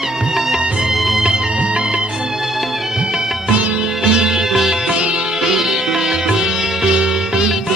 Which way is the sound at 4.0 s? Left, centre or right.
Centre.